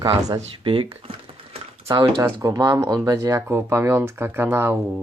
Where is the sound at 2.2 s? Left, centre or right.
Right.